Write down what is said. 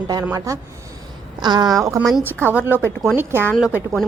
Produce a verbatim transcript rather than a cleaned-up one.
ఉంటాయన్నమాట. ఒక మంచి కవర్లో పెట్టుకొని, క్యాన్లో పెట్టుకొని.